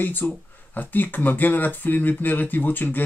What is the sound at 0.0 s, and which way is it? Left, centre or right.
Speech, left.